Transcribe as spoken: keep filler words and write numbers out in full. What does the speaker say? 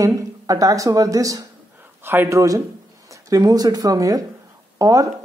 Attacks over this hydrogen, removes it from here, or